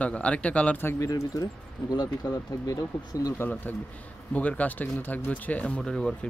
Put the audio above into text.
টাকা। আরেকটা কালার থাকবে এটার ভিতরে, গোলাপি কালার থাকবে, এটাও খুব সুন্দর কালার থাকবে। বুকের কাজটা কিন্তু থাকবে হচ্ছে এমব্রয়ডারি ওয়ার্কের।